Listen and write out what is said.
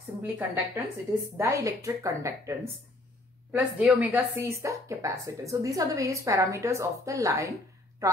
Simply conductance, it is dielectric conductance, plus j omega C is the capacitance. So these are the various parameters of the line.